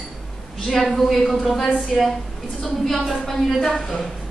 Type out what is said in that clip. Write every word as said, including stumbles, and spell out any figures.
Że ja wywołuję kontrowersje i to, co mówiłam teraz pani redaktor.